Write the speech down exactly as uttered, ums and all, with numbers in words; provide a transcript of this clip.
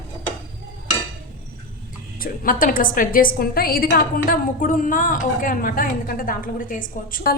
మొత్తం ఇట్లా స్ప్రెడ్ చేసుకుంటా. ఇది కాకుండా ముక్కుడున్నా ఓకే అనమాట, ఎందుకంటే దాంట్లో కూడా చేసుకోవచ్చు.